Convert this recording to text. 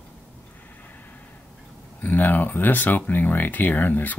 Now this opening right here, and there's